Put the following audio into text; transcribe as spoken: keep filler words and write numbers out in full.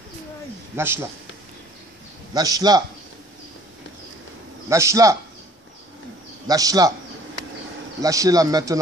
Lâche-la. Lâche-la. Lâche-la. Lâche-la. Lâchez-la maintenant.